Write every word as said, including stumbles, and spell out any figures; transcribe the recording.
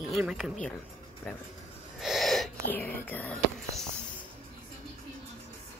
And my computer, whatever. Here it goes.